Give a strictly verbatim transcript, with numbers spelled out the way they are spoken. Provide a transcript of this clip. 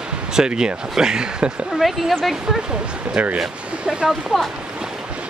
Say it again. We're making a big circle. There we go. To check out the fox.